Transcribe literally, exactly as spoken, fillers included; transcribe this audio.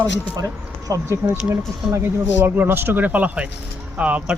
যেতে পারে, সব যেখানে সেখানে পোস্টার লাগিয়ে যেভাবে ওয়ালগুলো নষ্ট করে ফেলা হয়, বাট।